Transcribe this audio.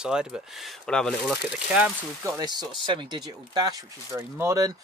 Side, but we'll have a little look at the cab. So we've got this sort of semi-digital dash, which is very modern.